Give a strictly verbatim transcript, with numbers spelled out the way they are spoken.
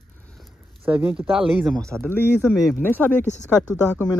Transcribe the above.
Essa ervinha aqui tá lisa, moçada. Lisa mesmo. Nem sabia que esses catu tava comendo.